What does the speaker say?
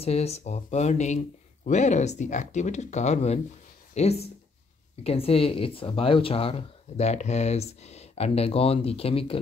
Of burning, whereas the activated carbon is, you can say, it's a biochar that has undergone the chemical.